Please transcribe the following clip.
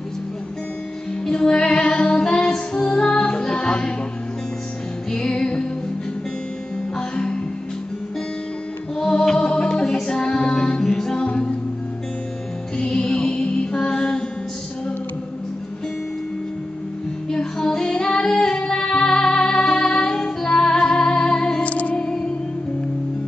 In a world that's full of lies, you are always on your own, even so. You're holding out a lifeline.